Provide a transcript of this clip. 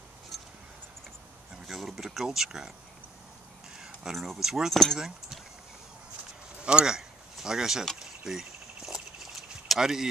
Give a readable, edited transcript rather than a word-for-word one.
And we got a little bit of gold scrap. I don't know if it's worth anything. Okay, like I said, the IDE.